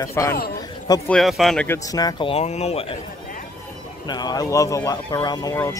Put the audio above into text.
Hopefully I find a good snack along the way. No, I love a lap around the world.